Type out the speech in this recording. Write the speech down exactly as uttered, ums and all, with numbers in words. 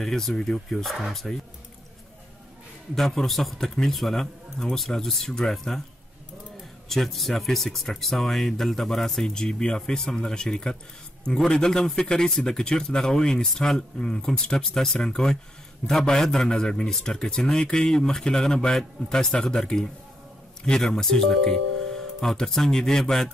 هغې زه ویډیو pause کوم. صحیح، دا پروسه خو تکمیل سوله. اوس راځو C drive ته، چیرته چې Office extract سوی. دلته به راسئ G B Office، هم دغه شرکت. ګورئ، دلته مو فکر یې د که چیرته دغه و install کوم steps تاسو run کوئ، دا باید run as administrator که چې نه یې کوي، مخکې له هغه نه باید تاسو ته هغه درکوي، error message درکوي. او ترڅنګ یې دی باید.